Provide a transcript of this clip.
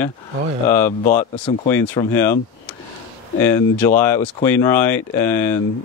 Oh, yeah. Bought some queens from him. In July it was Queenright, and